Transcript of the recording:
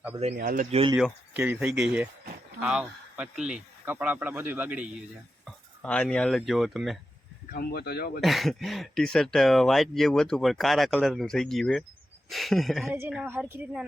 આ બધાની હાલત જોઈ લ્યો કેવી થઈ ગઈ છે. હાવ પતલી, કપડા આપડા બધું બગડી ગયું છે. આની હાલત જોવો તમે. ખંભો તો જો બધો. T shirt white જેવું હતું પણ કાળા કલરનું થઈ ગયું છે. ઘરે જઈને હવે હરખી રીતના.